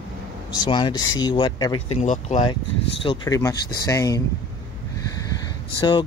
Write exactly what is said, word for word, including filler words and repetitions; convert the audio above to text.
Just wanted to see what everything looked like. Still pretty much the same. So.